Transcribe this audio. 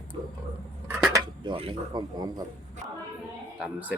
สุดยอดเลยครับความหอมครับ ตำเสร็จ